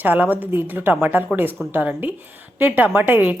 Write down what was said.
చాలామంది దీంట్లో టమాటాలు కూడా వేసుకుంటారండి. నేను టమాటా వేయటం.